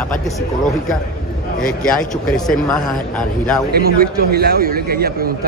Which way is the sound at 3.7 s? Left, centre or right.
Right.